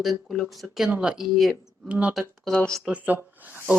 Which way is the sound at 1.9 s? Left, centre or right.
Centre.